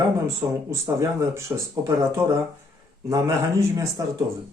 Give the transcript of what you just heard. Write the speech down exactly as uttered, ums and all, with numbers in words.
Są ustawiane przez operatora na mechanizmie startowym.